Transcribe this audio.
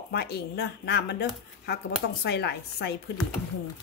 มาเองเด้อ น้ำมันเด้อ เฮาก็บ่ต้องใส่หลาย ใส่พอดีอุ่มหุ่ม